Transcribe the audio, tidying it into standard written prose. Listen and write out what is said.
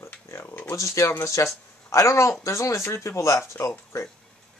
But yeah, we'll just get on this chest. I don't know. There's only 3 people left. Oh, great.